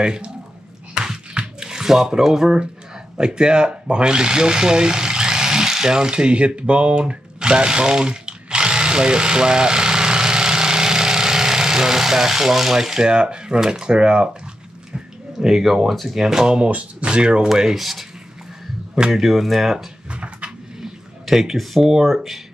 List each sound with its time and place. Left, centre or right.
0.0 s speech: right
1.3 s a sound: centre
3.2 s speech: right
15.4 s speech: centre
16.5 s speech: right
17.6 s speech: centre
19.1 s speech: centre
20.1 s a sound: right
20.8 s a sound: centre
22.0 s speech: centre